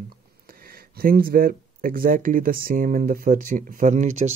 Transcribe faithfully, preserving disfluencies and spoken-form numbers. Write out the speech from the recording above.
Things were exactly the same in the furniture.